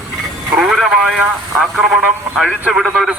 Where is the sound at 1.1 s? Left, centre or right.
Centre.